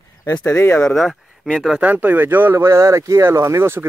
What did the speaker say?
Este día, ¿verdad? Mientras tanto, yo le voy a dar aquí a los amigos suscriptores.